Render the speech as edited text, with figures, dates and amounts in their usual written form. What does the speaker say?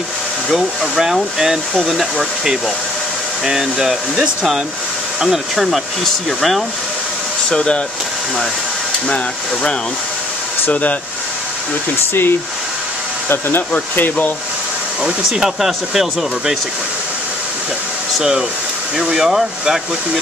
Go around and pull the network cable. And this time, I'm going to turn my PC around so that my Mac around so that we can see that the network cable, well, we can see how fast it fails over basically. Okay, so here we are back looking at